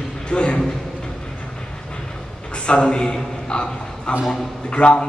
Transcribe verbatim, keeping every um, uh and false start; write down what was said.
To him. Suddenly, uh, I'm on the ground.